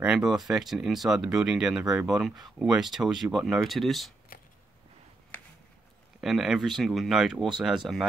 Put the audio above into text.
Rainbow effect, and inside the building down the very bottom always tells you what note it is. And every single note also has a